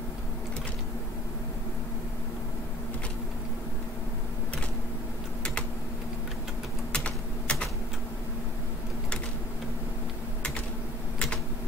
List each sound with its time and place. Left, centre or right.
6.9 s typing: centre